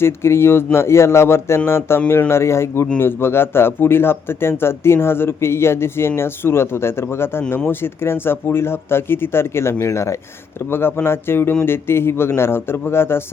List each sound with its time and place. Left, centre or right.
0.0 s speech: left